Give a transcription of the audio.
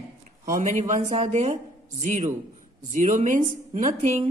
How many ones are there? 0. 0 means nothing.